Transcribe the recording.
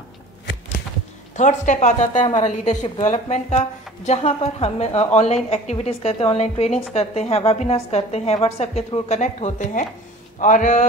Third step आ जाता है हमारा लीडरशिप डेवलपमेंट का, जहां पर हम ऑनलाइन एक्टिविटीज़ करते हैं, ऑनलाइन ट्रेनिंग्स करते हैं, वेबिनार्स करते हैं, व्हाट्सएप के थ्रू कनेक्ट होते हैं और।